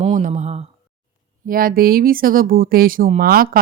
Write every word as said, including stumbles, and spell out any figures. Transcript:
नमः. या देवी सर्वभूतेषु मा.